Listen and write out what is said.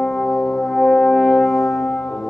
(no speech)